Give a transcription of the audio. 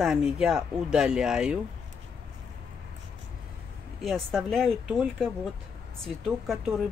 Я удаляю и оставляю только вот цветок, который